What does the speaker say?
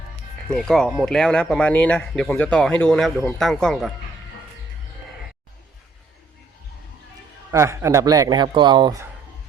นี่ก็หมดแล้วนะ ประมาณนี้นะ เดี๋ยวผมจะต่อให้ดูนะครับ เดี๋ยวผมตั้งกล้องก่อน อ่ะอันดับแรกนะครับก็เอา